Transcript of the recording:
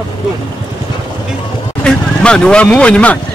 Man, wamubonye man?